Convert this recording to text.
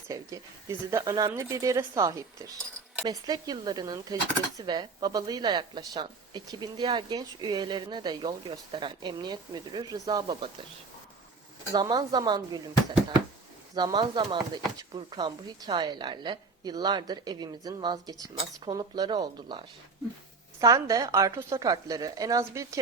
Sevgi dizide önemli bir yere sahiptir. Meslek yıllarının tecrübesi ve babalığıyla yaklaşan, ekibin diğer genç üyelerine de yol gösteren Emniyet Müdürü Rıza Baba'dır. Zaman zaman gülümseten, zaman zaman da iç burkan bu hikayelerle yıllardır evimizin vazgeçilmez konukları oldular. Sen de Arka Sokaklar'ı en az bir kere